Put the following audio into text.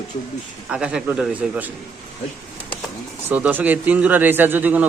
2400। আকাশ এক লোটা রয়েছে ওই পাশে। সো দর্শক, এই তিন জোড়া রেসার যদি কোনো